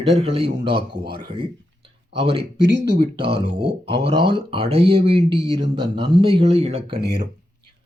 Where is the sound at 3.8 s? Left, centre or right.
Right.